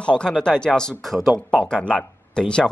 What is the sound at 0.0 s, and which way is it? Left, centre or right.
Speech, centre.